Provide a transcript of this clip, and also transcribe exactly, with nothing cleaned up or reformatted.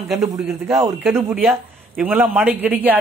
கண்டுபிடிக்கிறதுக்காக ஒரு கெடுபடியாக இவங்கெல்லாம் மடக்கி கிடக்கி.